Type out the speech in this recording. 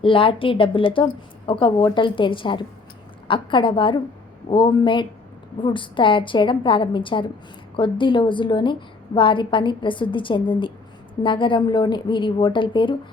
Lottery డబ్బులతో ఒక hotel తెరిచారు. అక్కడ వారు home made foods తయారు చేయడం ప్రారంభించారు. కొద్ది రోజుల్లోనే వారి పని ప్రసిద్ధి చెందింది. నగరంలోని వీరి హోటల్ పేరు.